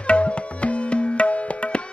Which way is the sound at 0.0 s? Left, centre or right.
Left.